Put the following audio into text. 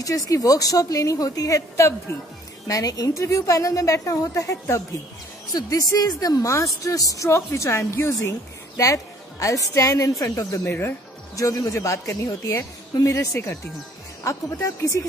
Teachers की workshop लेनी होती है तब भी, मैंने इंटरव्यू पैनल में बैठना होता है तब भी। So this is the master stroke which I am using, that I stand in front of the mirror. जो भी मुझे बात करनी होती है मैं मिरर से करती हूँ। आपको पता है, आप किसी।